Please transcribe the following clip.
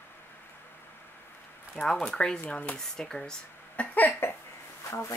Yeah, I went crazy on these stickers. I was like,